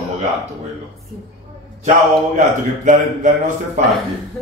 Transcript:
Uomo gatto quello. Sì. Ciao uomo gatto, che dalle nostre parti.